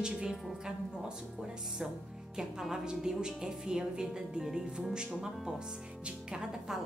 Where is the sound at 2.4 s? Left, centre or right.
Centre.